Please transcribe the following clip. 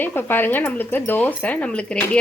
இப்போ பாருங்கள், நம்மளுக்கு தோசை நம்மளுக்கு ரெடி.